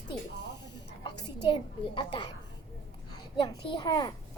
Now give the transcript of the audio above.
4ออกซิเจนหรืออากาศ อย่างที่ห้า